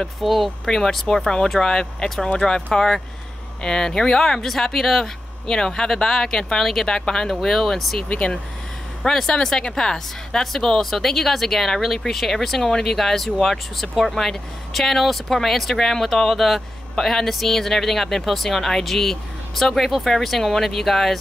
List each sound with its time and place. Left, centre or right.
0.2 s speech: centre
0.7 s speech: centre
8.1 s speech: left
9.0 s speech: centre